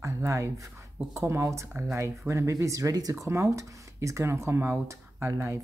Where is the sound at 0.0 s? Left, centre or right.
Right.